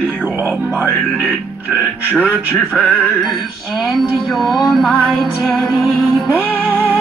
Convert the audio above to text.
You're my little cutie face. And you're my teddy bear.